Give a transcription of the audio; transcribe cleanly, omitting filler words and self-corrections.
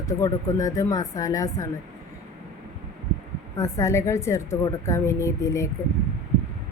കൊടുക്കുന്നത് മസാലാസാണ്. മസാലകൾ ചേർത്ത് കൊടുക്കാം ഇനി ഇതിലേക്ക്.